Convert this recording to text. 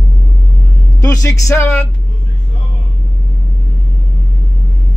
267.